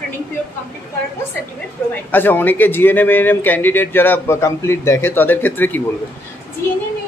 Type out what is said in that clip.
Training period complete করার পর certificate provide. আচ্ছা, অনেকে GNM ANM candidate যারা কমপ্লিট দেখে, তাদের ক্ষেত্রে কি বলবেন? জিএনএম।